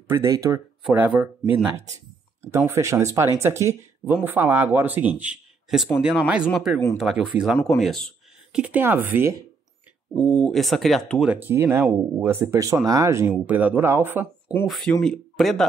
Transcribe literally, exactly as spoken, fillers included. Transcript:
Predator Forever Midnight. Então, fechando esse parênteses aqui, vamos falar agora o seguinte, respondendo a mais uma pergunta lá que eu fiz lá no começo. O que que tem a ver o, essa criatura aqui, né, o, o, esse personagem, o Predador Alpha, com o filme Preda-